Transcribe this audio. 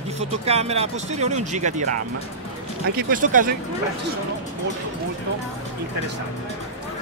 Di fotocamera posteriore e 1 giga di RAM. Anche in questo caso i prezzi sono molto molto interessanti.